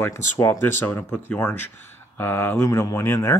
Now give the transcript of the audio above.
I can swap this out and put the orange aluminum one in there.